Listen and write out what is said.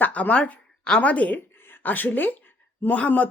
তা আমাদের আসলে মোহাম্মদ।